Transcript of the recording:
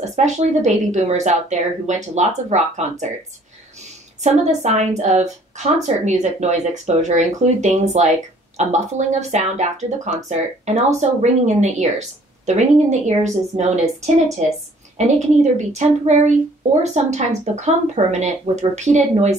Especially the baby boomers out there who went to lots of rock concerts. Some of the signs of concert music noise exposure include things like a muffling of sound after the concert and also ringing in the ears. The ringing in the ears is known as tinnitus, and it can either be temporary or sometimes become permanent with repeated noise.